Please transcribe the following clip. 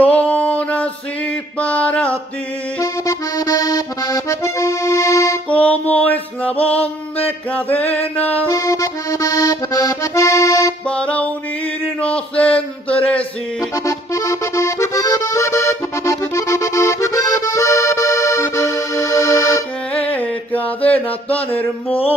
Yo nací para ti, como eslabón de cadena, para unirnos entre sí. Qué cadena tan hermosa.